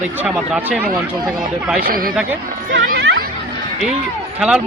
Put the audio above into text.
ইচ্ছা আমাদের আছে এবং অঞ্চল থেকে আমাদের প্রায়শই হয়ে থাকে। এই খেলার।